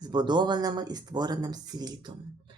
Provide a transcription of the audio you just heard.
збудованими і створеним світом.